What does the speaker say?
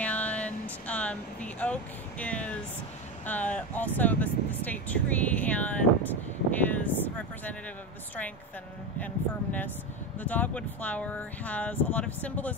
And the oak is also the state tree and is representative of the strength and firmness. The dogwood flower has a lot of symbolism.